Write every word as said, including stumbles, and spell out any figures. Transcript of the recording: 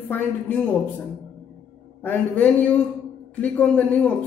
Find new option, and when you click on the new option,